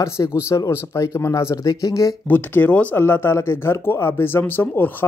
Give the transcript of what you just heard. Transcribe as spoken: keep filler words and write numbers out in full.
से गुसल और सफाई के मनाजर देखेंगे। बुध के रोज अल्लाह ताला के घर को आब जमजम और।